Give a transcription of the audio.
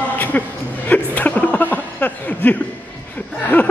You.